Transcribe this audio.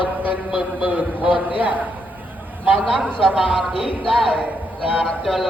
เป็นหมื่นๆคนเนี่ย มานั่งสมาธิได้นะเจริญ